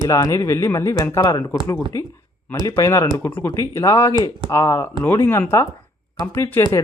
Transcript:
ఇలా అనేది వెళ్ళి మళ్ళీ వెనకాల 2 కుట్లు కుట్టి మళ్ళీ పైన 2 కుట్లు కుట్టి ఇలాగే ఆ లోడింగ్ అంతా కంప్లీట్ చేసే.